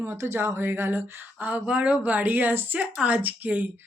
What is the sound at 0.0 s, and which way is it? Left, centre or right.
Speech, right.